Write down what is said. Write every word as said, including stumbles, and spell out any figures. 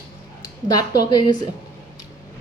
দাঁত টক হয়ে গেছে।